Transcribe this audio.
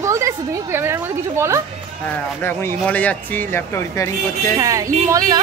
বলতে এসছো তুমি ক্যামেরার মধ্যে কিছু বলো। হ্যাঁ, আমরা এখন ইমলে যাচ্ছি ল্যাপটপ রিপেয়ারিং করতে। হ্যাঁ, ইমল না।